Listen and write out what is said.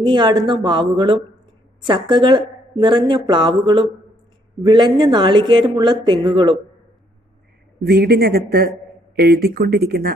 തൂങ്ങിയാടുന്ന മാവുകളും ചക്കകൾ നിറഞ്ഞ പ്ലാവുകളും വിളഞ്ഞ നാളികേരമുള്ള തെങ്ങുകളും. വീടിനകത്ത് എഴുതിക്കൊണ്ടിരിക്കുന്ന.